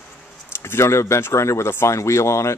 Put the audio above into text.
If you don't have a bench grinder with a fine wheel on it,